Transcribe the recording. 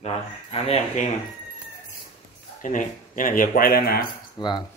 Rồi, anh với em khiêng nè. Cái này giờ quay lên nè. Vâng.